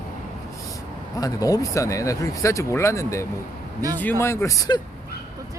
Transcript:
아, 근데 너무 비싸네. 나 그렇게 비쌀 줄 몰랐는데 뭐 20万円ぐらいする? こち。